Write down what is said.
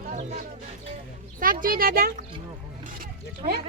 શાક જોઈ દાદા?